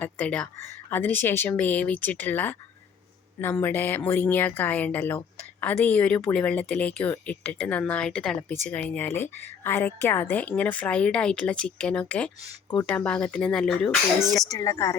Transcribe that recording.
വറുത്തിടുക. അതിനുശേഷം വേവിച്ചിട്ടുള്ള നമ്മുടെ മുരിങ്ങക്കായ ഉണ്ടല്ലോ, അത് ഈ ഒരു പുളിവെള്ളത്തിലേക്ക് ഇട്ടിട്ട് നന്നായിട്ട് തിളപ്പിച്ച് കഴിഞ്ഞാൽ അരയ്ക്കാതെ ഇങ്ങനെ ഫ്രൈഡ് ആയിട്ടുള്ള ചിക്കനൊക്കെ കൂട്ടാൻ പാകത്തിന് നല്ലൊരു ടേസ്റ്റുള്ള കറി.